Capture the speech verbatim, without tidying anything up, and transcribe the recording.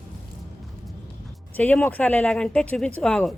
చెయ్యమ్మ ఒకసారి ఎలాగంటే చూపించు. ఆగో.